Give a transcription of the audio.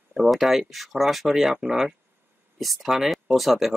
এবং এটাই সরাসরি আপনার স্থানে পৌঁছাতে হবে।